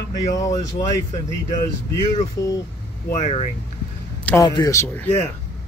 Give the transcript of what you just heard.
Company all his life, and he does beautiful wiring. Obviously. Yeah.